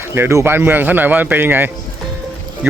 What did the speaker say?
เดี๋ยวดูบ้านเมืองเขาหน่อยว่ามันเป็นยังไง